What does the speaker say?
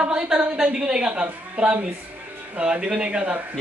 Papakita lang kita, hindi ko na ika-cut. Promise. Ah, hindi ko na ika-cut.